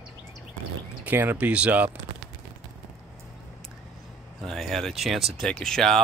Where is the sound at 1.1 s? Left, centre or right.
Right.